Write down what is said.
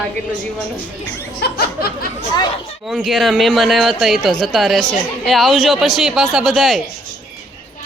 કેટલું જીવવાનું. મોંઘેરા મહેમાન આવ્યા હતા, એ તો જતા રહેશે. એ આવજો પછી પાછા બધાય.